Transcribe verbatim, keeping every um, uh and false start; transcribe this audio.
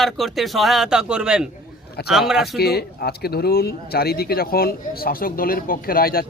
করতে সহায়তা করবেন। আচ্ছা, আজকে আমরা শুধু আজকে ধরুন চারিদিকে যখন শাসক দলের পক্ষে রায় যাচ্ছে।